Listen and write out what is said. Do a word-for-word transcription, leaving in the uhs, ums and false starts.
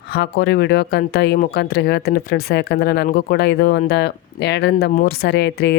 ಹಾಕೋರಿ ವಿಡಿಯೋಕ್ಕಂತ ಈ ಮುಖಾಂತರ ಹೇಳ್ತೀನಿ ಫ್ರೆಂಡ್ಸ್. ಯಾಕಂದ್ರೆ ನನಗೂ ಕೂಡ ಇದು ಒಂದು ಎರಡರಿಂದ ಮೂರು ಸಾರಿ ಐತ್ರಿ.